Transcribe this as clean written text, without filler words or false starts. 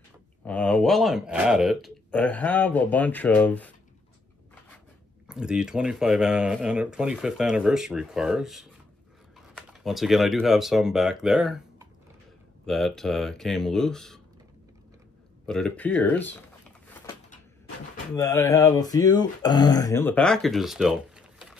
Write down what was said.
While I'm at it, I have a bunch of the 25th anniversary cars. Once again, I do have some back there that came loose, but it appears that I have a few in the packages still.